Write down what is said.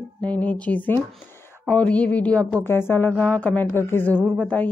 नई नई चीज़ें। और ये वीडियो आपको कैसा लगा कमेंट करके ज़रूर बताइए।